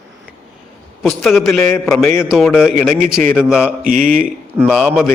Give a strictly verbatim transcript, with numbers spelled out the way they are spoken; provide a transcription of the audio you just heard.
പുസ്തകത്തിലെ പ്രമേയത്തോട് ഇണങ്ങിച്ചേരുന്ന ഈ നാമധേയം.